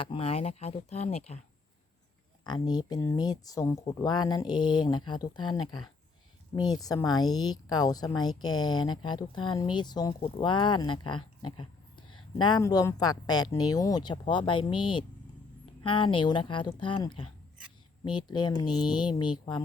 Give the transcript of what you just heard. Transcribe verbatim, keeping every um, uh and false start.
ไม้นะคะ ทุกท่านเลยค่ะ อันนี้เป็นมีดทรงขุดว่านนั่นเองนะคะ ทุกท่านนะคะ มีดสมัยเก่าสมัยแก่นะคะ ทุกท่านมีดทรงขุดว่านนะคะนะคะ ด้ามรวมฝัก แปด นิ้ว เฉพาะใบมีด ห้า นิ้วนะคะ ทุกท่านค่ะ มีดเล่มนี้มีความ